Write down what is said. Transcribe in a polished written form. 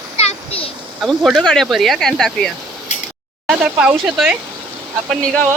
आपण फोटो काढूया परी, काय टाकूया. तर पाऊस येतोय, आपण निघावं.